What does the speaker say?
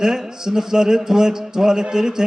Sınıfları, tuvaletleri.